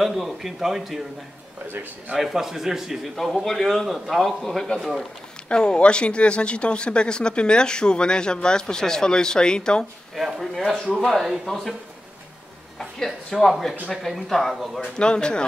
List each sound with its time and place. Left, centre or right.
0.0 s a man's voice: centre
2.1 s a man's voice: centre
10.1 s a man's voice: centre
11.4 s speech: centre
12.7 s a woman's voice: centre
15.0 s speech: centre